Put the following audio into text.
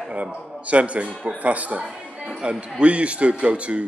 Same thing, but faster. And we used to go to